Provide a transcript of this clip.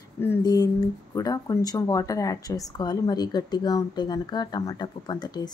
దీన్ని కూడా కొంచెం వాటర్ యాడ్ చేసుకోవాలి. మరి గట్టిగా ఉంటే కనుక టమాటా పప్పు అంత టేస్ట్.